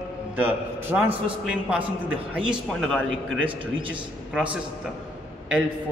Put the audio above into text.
The transverse plane passing through the highest point of the iliac crest crosses the L4.